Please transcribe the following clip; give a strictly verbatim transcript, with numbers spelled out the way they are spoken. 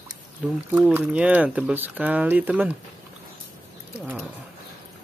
Lumpurnya tebal sekali teman. Wow.